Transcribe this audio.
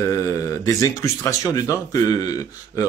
des incrustations dedans que